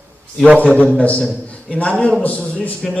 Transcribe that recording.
Yok edilmesin. İnanıyor musunuz? 3 gün